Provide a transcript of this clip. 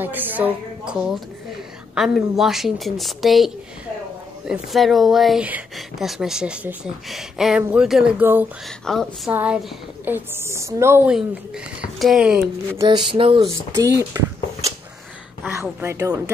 Like so cold. I'm in Washington State, in Federal Way. That's my sister's thing. And we're gonna go outside. It's snowing. Dang, the snow's deep. I hope I don't die.